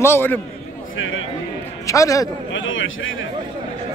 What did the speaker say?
الله اعلم. شحال هادو؟ هادو 20.